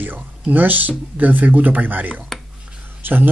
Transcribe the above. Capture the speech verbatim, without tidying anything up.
No es del circuito primario. O sea, no.